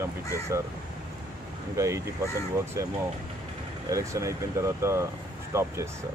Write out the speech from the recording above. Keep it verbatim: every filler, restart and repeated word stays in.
Complete చేశారు. ఇంకా eighty percent works ఏమో ఎలక్షన్ అయిపోయిన తర్వాత స్టాప్ చేస్తారు.